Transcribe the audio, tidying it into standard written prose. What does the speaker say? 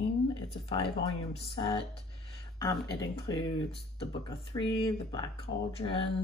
It's a 5-volume set. It includes the Book of Three, the Black Cauldron,